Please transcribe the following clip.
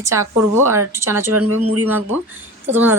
চা করবো আর একটু চানাচুর আনবে, মুড়ি মাখবো। তো তোমার।